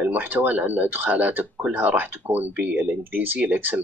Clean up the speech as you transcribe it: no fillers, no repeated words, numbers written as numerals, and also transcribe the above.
المحتوى، لأن إدخالاتك كلها راح تكون بالإنجليزي. ال Excel.